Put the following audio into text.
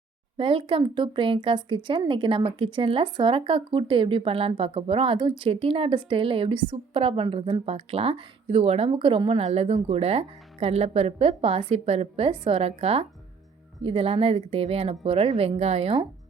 Welcome to Priyanka's kitchen. இன்றைக்கி நம்ம கிச்சனில் சொரக்காய் கூட்டு எப்படி பண்ணலான்னு பார்க்க போகிறோம். அதுவும் செட்டிநாடு ஸ்டைலில் எப்படி சூப்பராக பண்ணுறதுன்னு பார்க்கலாம். இது உடம்புக்கு ரொம்ப நல்லதும் கூட. கடலைப்பருப்பு, பாசிப்பருப்பு, சொரக்காய் இதெல்லாம் தான் இதுக்கு தேவையான பொருள். வெங்காயம்.